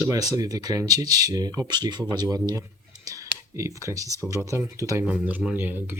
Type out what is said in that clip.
Trzeba je sobie wykręcić, obszlifować ładnie i wkręcić z powrotem. Tutaj mamy normalnie.